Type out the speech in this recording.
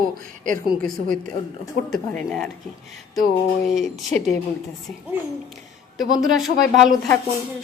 এরকম কিছু হইতে করতে পারে না আর কি। তো সেটাই বলতেছি। তো বন্ধুরা সবাই ভালো থাকুন।